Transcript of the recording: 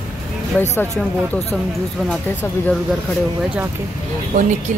भाई सच में बहुत औसम जूस बनाते हैं, सब इधर उधर खड़े हुए जाके। और निक्की।